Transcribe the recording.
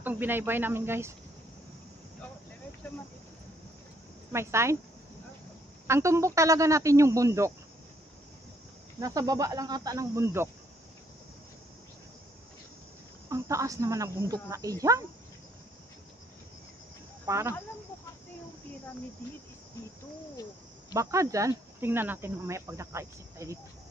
Itong binaybay namin, guys. Oh, diretso man ito. May sign? Ang tumbok talaga natin yung bundok. Nasa baba lang ata ng bundok. Ang taas naman ng bundok na iyan. Parang Alam ko kasi yung Pyramid Hill is dito. Baka dyan. Tingnan natin mamaya pag naka-exit tayo dito.